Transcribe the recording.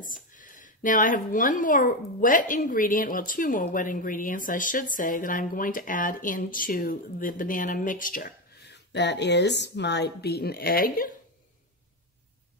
Now I have one more wet ingredient, well, two more wet ingredients, I should say, that I'm going to add into the banana mixture. That is my beaten egg.